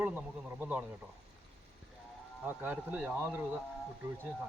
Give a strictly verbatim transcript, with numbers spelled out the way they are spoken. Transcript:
നമുക്ക് നിർബന്ധമാണ് കേട്ടോ. ആ കാര്യത്തിൽ യാതൊരുവിധ വിട്ടുവീഴ്ചയും.